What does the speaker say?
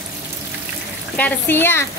García.